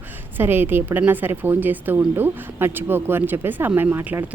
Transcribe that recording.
సరే అయితే ఎప్పుడన్నా సరే ఫోన్ చేస్తూ ఉండు, మర్చిపోకు అని చెప్పేసి అమ్మాయి మాట్లాడుతూ.